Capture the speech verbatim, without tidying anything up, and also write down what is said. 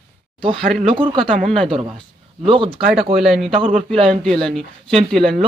ତ ହାରି ଲୋକର କଥା ମନ ନାଇଁ ଧରବାସ। ଲୋକ କାଇଟା କହିଲାନି, ତାଙ୍କର ଘର ପିଲା ଏମିତି ହେଲାନି, ସେମିତି ହେଲାନି।